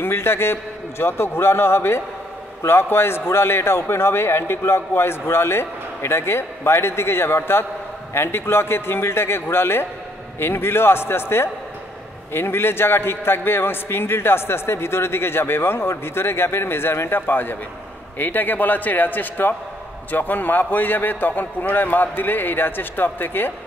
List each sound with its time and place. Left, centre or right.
0.0 s a man's voice: left